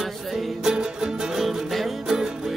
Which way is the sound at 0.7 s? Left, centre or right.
Centre.